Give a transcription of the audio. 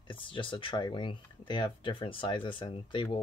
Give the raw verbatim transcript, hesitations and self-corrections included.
It's just a tri-wing. They have different sizes and they will